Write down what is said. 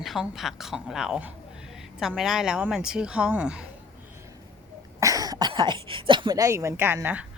ห้องพักของเรา จำไม่ได้แล้วว่ามันชื่อห้อง อะไรจำไม่ได้อีกเหมือนกันนะ